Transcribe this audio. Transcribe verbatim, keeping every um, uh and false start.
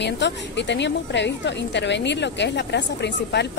Y teníamos previsto intervenir lo que es la plaza principal.